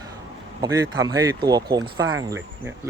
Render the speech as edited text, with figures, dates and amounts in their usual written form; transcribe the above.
มันก็จะทำให้ตัวโครงสร้างเหล็กเนี่ย